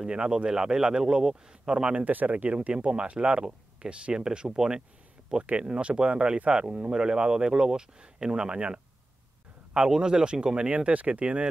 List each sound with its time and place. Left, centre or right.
0.0 s speech: right
1.0 s speech: centre
1.5 s speech: right
2.0 s speech: right
2.7 s speech: right
5.6 s speech: right
9.8 s speech: centre
10.7 s speech: right